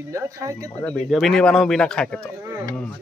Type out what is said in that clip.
मैं वीडियो भी नहीं बनाऊँ बिना खाए के तो।